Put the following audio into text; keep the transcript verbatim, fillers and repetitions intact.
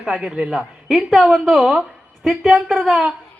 ಆಗಿರ್ಲಿಲ್ಲ. ಇಂಥ ಒಂದು ಸ್ಥಿತ್ಯಂತರದ.